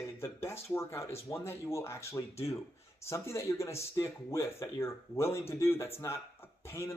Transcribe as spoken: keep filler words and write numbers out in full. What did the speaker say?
The best workout is one that you will actually do. Something that you're gonna stick with, that you're willing to do, that's not a pain in